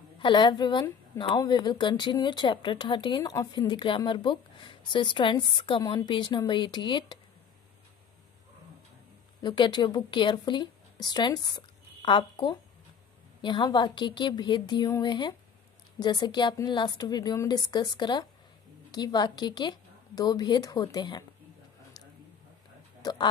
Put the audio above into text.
Hello everyone, now we will continue chapter 13 of Hindi grammar book. So students, come on page number 88. Look at your book carefully. Students, आपको यहाँ वाक्य के भेद दिए हुए हैं। जैसे कि आपने लास्ट वीडियो में डिस्कस करा कि वाक्य के दो भेद होते हैं। तो।